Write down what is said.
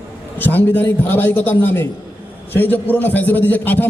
সাংবিধানিক ধারাবাহিকতার নামে সেই যে পুরনো ফ্যাসিবাদী যে কাঠামো।